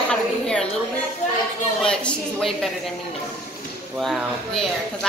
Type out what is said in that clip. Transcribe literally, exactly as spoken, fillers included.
How to do hair a little bit, but she's way better than me now. Wow. Yeah, because I.